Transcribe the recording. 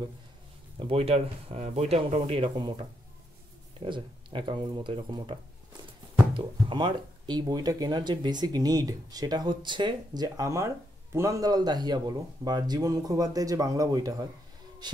বইটা মোটামুটি এরকম মোটা, ঠিক আছে, এক আঙুল মতো এরকম মোটা। তো আমার এই বইটা কেনার যে বেসিক নিড সেটা হচ্ছে যে আমার পুনানদালাল দাহিয়া বলো বা জীবন মুখোপাধ্যায়ের যে বাংলা বইটা হয়।